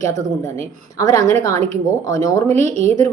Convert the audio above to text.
കൊണ്ട് തന്നെ അവരങ്ങനെ കാണിക്കുമ്പോൾ നോർമലി ഏതൊരു